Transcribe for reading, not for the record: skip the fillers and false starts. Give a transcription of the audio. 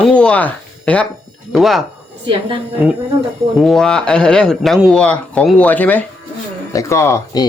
วัวนะครับ หรือว่า เสียงดังไปไม่ต้องตะโกน วัวเออเรียกหนังวัวของวัวใช่ไหม แล้วก็นี่